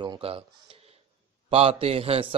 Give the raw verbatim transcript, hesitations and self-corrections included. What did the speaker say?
का। पाते हैं।